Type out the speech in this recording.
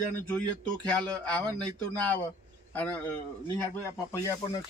જોઈએ તો ખ્યાલ આવે, નહીં તો ના આવે. અને નિહારભાઈ, આ પપૈયા પણ.